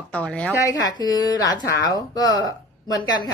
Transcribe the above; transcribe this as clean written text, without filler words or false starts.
ต่อแล้ว ใช่ค่ะ คือหลานสาวก็เหมือนกันค่ะ